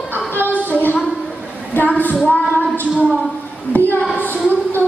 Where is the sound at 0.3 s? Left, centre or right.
Left.